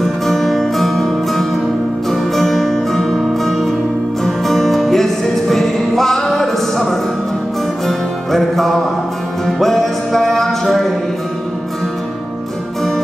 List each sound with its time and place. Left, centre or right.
0.0 s music: centre